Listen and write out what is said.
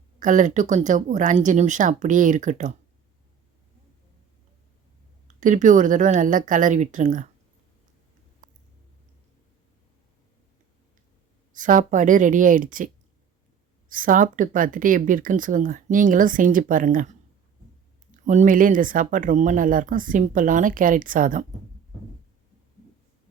கலரிட்டு கொஞ்சம் ஒரு 5 நிமிஷம் அப்படியே இருக்கட்டும். திருப்பி ஒரு தடவை நல்லா கலரி விட்டுருங்க. சாப்பாடு ரெடி ஆயிடுச்சு. சாப்பிட்டு பார்த்துட்டு எப்படி இருக்குன்னு சொல்லுங்கள். நீங்களும் செஞ்சு பாருங்கள். உண்மையிலே இந்த சாப்பாடு ரொம்ப நல்லாயிருக்கும். சிம்பிளான கேரட் சாதம்.